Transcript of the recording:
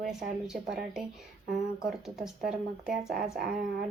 वेळेस आलूचे पराठे करतो तर मग त्याच आज.